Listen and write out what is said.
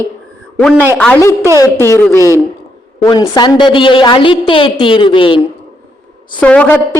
உன்னை அழித்தே தீருவேன். உன் சந்ததியை அழித்தே தீருவேன். சோகத்தில்.